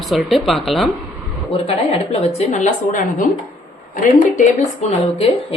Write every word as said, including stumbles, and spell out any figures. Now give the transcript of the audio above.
சொல்லிட்டு பார்க்கலாம். ஒரு கடாய் அடுப்பில் வச்சு நல்லா சூடானதும் ரெண்டு டேபிள் ஸ்பூன் அளவுக்கு.